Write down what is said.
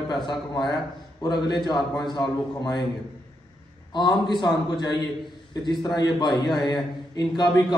पैसा कमाया और अगले 4-5 साल वो कमाएंगे। आम किसान को चाहिए कि जिस तरह ये भाई आए हैं, इनका भी।